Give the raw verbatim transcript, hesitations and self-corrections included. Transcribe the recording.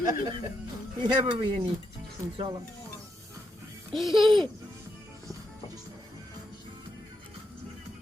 Die hebben we hier niet, in Zalm.